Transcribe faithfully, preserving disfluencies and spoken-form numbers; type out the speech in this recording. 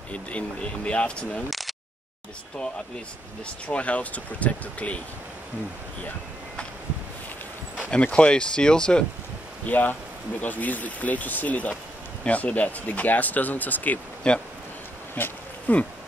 In, in, in the afternoon, the straw, at least the straw helps to protect the clay. Mm. Yeah. And the clay seals it? Yeah, because we use the clay to seal it up Yeah. so that the gas doesn't escape. Yeah. Yeah. Hmm.